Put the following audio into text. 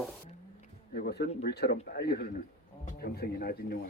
이것은 물처럼 빨리 흐르는 점성이 낮은 용암.